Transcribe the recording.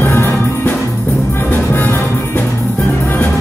(no speech)